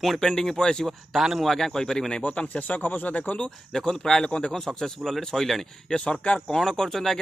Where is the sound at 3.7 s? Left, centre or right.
Centre.